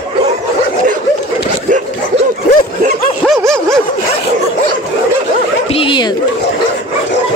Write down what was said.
Привет.